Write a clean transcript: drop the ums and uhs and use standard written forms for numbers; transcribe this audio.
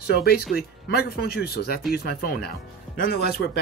So basically, microphone's useless. I have to use my phone now. Nonetheless, we're back.